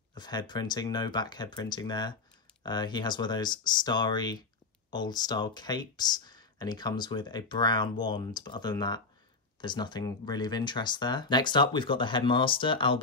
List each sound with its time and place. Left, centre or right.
0.1 s speech: centre